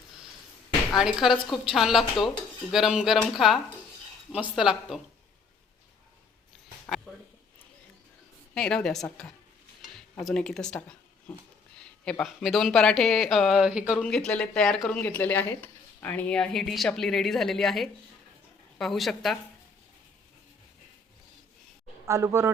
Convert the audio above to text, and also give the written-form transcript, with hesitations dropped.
आणि खरंच खूप छान लागतो. गरम गरम खा, मस्त लागतो. नाही, राहू द्या असा खा. अजून एक इथंच टाका. हे पहा, मी दोन पराठे हे करून घेतलेले, तयार करून घेतलेले आहेत आणि ही डिश आपली रेडी झालेली आहे, पाहू शकता. आलू परोठा.